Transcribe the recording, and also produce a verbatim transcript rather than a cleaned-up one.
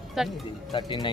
ఇది థర్టీన్.